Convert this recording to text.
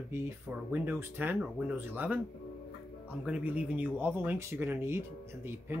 Be for Windows 10 or Windows 11. I'm going to be leaving you all the links you're going to need in the pinned.